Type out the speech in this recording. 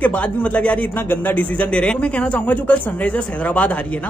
के बाद भी मतलब यार इतना गंदा डिसीजन दे रहे हैं। तो मैं कहना चाहूंगा जो कल सनराइजर्स हैदराबाद आ रही है ना,